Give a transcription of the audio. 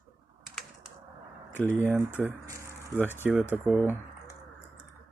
Клієнти захотіли такого.